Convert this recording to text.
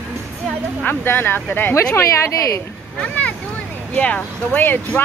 Yeah, I'm done after that. Which one y'all did? I'm not doing it. Yeah, the way it dropped.